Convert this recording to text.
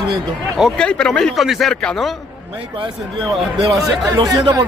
Ok, pero México ni cerca, ¿no? México ha descendido demasiado. Lo siento por